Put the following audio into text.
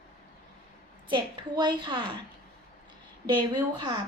เจ็ดถ้วยค่ะ Devil ค่ะ